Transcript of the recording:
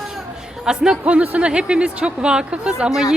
Aslında konusuna hepimiz çok vakıfız ama